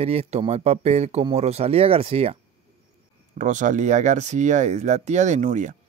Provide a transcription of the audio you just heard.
Series toma el papel como Rosalía García. Rosalía García es la tía de Nuria.